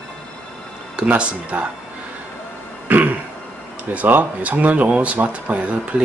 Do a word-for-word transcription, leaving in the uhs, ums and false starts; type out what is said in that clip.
끝났습니다. 그래서 성능 좋은 스마트폰에서 플레이.